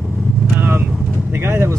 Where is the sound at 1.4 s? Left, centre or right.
Right.